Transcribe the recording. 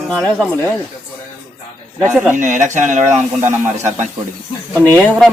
లేదు తమ్ముడు, ఏమైంది? నేను ఎలక్షన్ నిలబడదాం అనుకుంటాను మరి సర్పంచ్ పోటీ. నేను కూడా.